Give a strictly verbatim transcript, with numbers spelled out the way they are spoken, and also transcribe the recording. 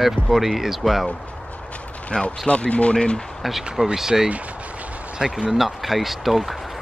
Everybody is well. Now, it's a lovely morning, as you can probably see, taking the nutcase dog.